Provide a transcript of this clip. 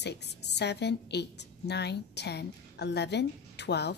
6, 7, 8, 9, 10, 11, 12.